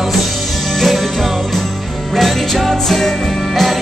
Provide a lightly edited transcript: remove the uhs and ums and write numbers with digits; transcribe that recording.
David Cohn, Randy Johnson.